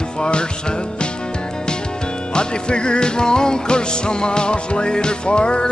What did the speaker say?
Far south. But they figured wrong, 'cause some miles later, farther.